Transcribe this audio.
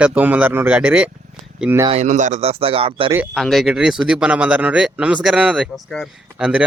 ತೊಗೊಂಬಂದಾರ ನೋಡ್ರಿ ಗಾಡಿ ರೀ. ಇನ್ನೊಂದು ಅರ್ಧ ತಾಸ್ದಾಗ ಆಡ್ತಾರಿ. ಹಂಗಾಗಿ ರೀ ಸುದೀಪನ ಬಂದಾರ ನೋಡ್ರಿ. ನಮಸ್ಕಾರ ರೀ. ನಮಸ್ಕಾರ. ಅಂದ್ರೆ.